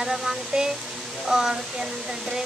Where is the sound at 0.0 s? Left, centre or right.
Centre.